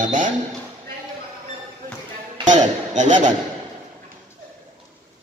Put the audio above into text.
Laban. Kalaban.